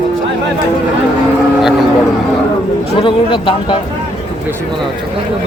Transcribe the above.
এখন বড় নিতে হবে। ছোট গরুটার দামটা একটু বেশি মনে হচ্ছে।